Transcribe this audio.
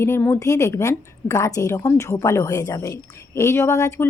দিনের মধ্যেই দেখবেন গাছ এইরকম ঝোপালো হয়ে যাবে। এই জবা গাছগুলো।